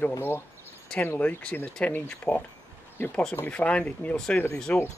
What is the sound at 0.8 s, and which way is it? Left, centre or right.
Speech, centre.